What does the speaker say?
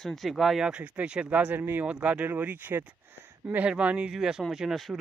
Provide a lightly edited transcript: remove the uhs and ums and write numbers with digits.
سونژی گا ینگ کھرِکسپے چھد، گا زیرمی یونگید، گا ڈیلیوری چھد۔ مہربانی دیو یا سونگما چِک نہ سُو۔